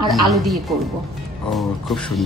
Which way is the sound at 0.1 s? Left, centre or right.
Centre.